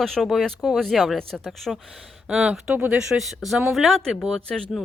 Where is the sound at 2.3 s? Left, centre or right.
Right.